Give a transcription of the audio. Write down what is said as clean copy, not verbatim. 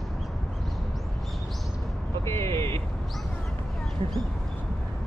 OK。